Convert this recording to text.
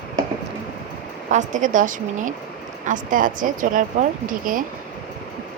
5 থেকে 10 মিনিট আস্তে আছে চুলার পর ঢেকে।